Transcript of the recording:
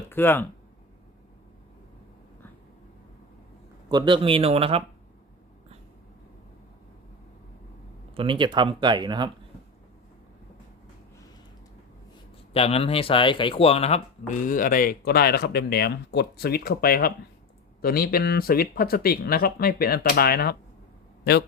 เครื่อง กดเลือกเมนูนะครับ ตัวนี้จะทำไก่นะครับ จากนั้นให้ใช้ไขควงนะครับ หรืออะไรก็ได้นะครับแหลมๆกดสวิตช์เข้าไปครับ ตัวนี้เป็นสวิตช์พลาสติกนะครับ ไม่เป็นอันตรายนะครับ แล้ว